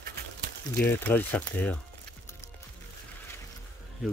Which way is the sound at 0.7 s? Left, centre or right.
Centre.